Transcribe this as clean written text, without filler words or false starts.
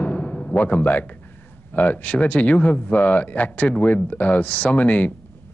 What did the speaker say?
Welcome back. Shivaji, you have acted with so many